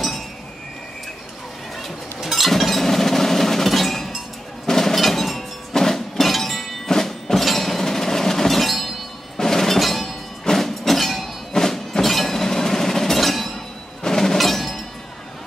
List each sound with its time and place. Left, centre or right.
1.8 s a sound: centre
4.6 s breaking: centre
6.9 s train: centre
9.4 s music: centre
10.4 s train: centre
14.0 s percussion: centre